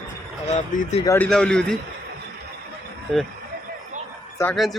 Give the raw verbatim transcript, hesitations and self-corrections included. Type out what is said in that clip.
आता आपली इथे गाडी लावली होती. हे चाकांची.